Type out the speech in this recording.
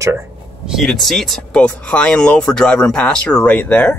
Heated seats, both high and low for driver and passenger right there.